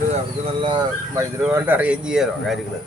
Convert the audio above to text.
അവർക്ക് നല്ല ഭയങ്കരമായിട്ട് അറിയുകയും ചെയ്യാലോ കാര്യങ്ങൾ.